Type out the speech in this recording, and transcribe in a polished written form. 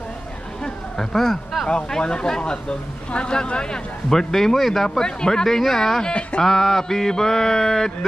Ay pa. Kukuha na po ako hotdog. Birthday mo eh, dapat. Birthday niya ah. Happy birthday.